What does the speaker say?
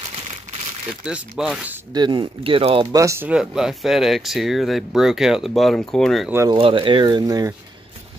If this box didn't get all busted up by FedEx here, they broke out the bottom corner, it let a lot of air in there.